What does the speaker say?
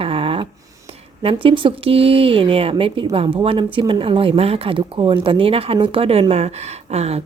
น้ำจิ้มสุกี้เนี่ยไม่ผิดหวังเพราะว่าน้ำจิ้มมันอร่อยมากค่ะทุกคน ตอนนี้นะคะนุชก็เดินมา